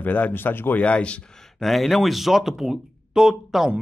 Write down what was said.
Verdade, no estado de Goiás, né? Ele é um isótopo totalmente